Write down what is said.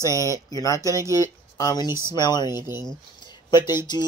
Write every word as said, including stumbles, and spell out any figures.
Scent. You're not gonna get um any smell or anything, but they do.